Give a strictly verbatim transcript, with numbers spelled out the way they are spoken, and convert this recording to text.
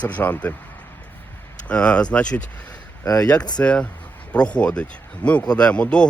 Сержанти. Е, Значить, е, як це проходить? Ми укладаємо договір.